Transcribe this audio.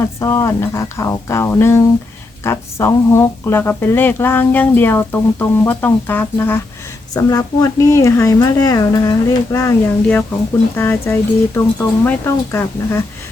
ดซ้อนนะคะ เขา91กับ26แล้วก็เป็นเลขล่างอย่างเดียวตรงๆบ่ต้องกลับนะคะสำหรับงวดนี้ให้มาแล้วนะคะ เลขล่างอย่างเดียวของคุณตาใจดีตรงๆไม่ต้องกลับนะคะ